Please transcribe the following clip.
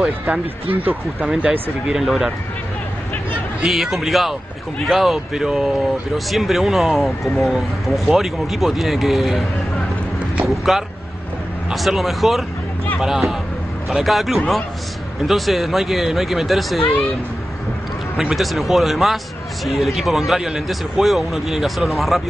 Es tan distinto justamente a ese que quieren lograr? Y es complicado, pero siempre uno como jugador y como equipo tiene que buscar hacerlo mejor para cada club, ¿no? Entonces no hay que meterse en el juego de los demás. Si el equipo contrario enlentece el juego, uno tiene que hacerlo lo más rápido.